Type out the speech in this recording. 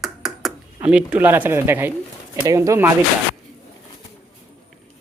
আমি একটু লাড়াচাড়া দেখাই। এটা কিন্তু মাদিটা।